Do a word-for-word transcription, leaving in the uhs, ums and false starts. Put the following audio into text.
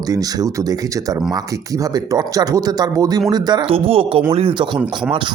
দিন সেও তো দেখেছে তার মাকে কিভাবে টর্চার হতে তার বৌদিমণির দ্বারা। তবুও কমলিনী তখন ক্ষমার।